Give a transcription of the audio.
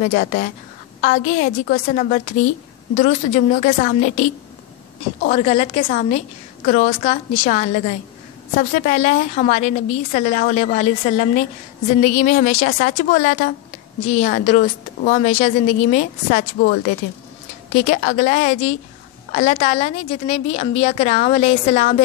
में जाता है। आगे है जी क्वेश्चन नंबर 3, दुरुस्त जुमलों के सामने टिक और गलत के सामने क्रॉस का निशान लगाएं। सबसे पहला है, हमारे नबी सल्लल्लाहु अलैहि वसल्लम ने ज़िंदगी में हमेशा सच बोला था। जी हाँ, दुरुस्त, वो हमेशा ज़िंदगी में सच बोलते थे। ठीक है, अगला है जी, अल्लाह ताला ने जितने भी अंबिया कराम अलैहिस्सलाम।